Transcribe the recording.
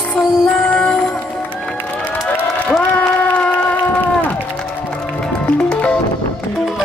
For love.